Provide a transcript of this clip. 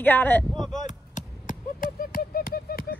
Got it. Come on, bud.